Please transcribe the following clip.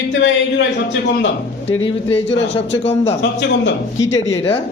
ভাই এই জোড়াই সবচেয়ে কম দাম। টেডির ভিতরে এই জোড়াই সবচেয়ে কম দাম। সবচেয়ে কম দাম। কি টেডি এটা?